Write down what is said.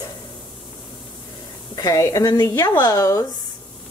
Okay, and then the yellows.